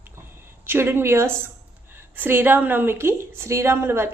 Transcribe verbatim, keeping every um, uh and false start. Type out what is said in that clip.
చూడండి వ్యూయర్స్, శ్రీరామనవమికి శ్రీరాముల వారికి.